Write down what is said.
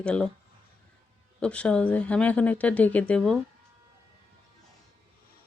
গেল খুব সহজে। আমি এখন একটা ঢেকে দেব।